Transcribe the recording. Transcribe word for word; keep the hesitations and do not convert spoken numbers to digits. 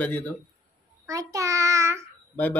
দিয়ে দাও। Bye bye.